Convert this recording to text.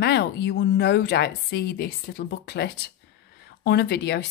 Mail, you will no doubt see this little booklet on a video.